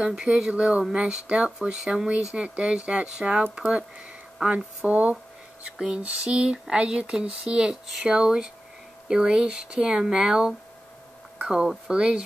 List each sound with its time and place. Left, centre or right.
0.0 s speech: centre
5.8 s a sound: centre
6.0 s speech: centre